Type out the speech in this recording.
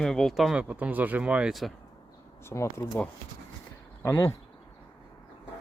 Болтами потім зажимається сама труба. А ну.